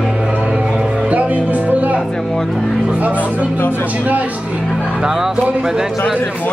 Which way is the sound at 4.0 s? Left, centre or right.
Right.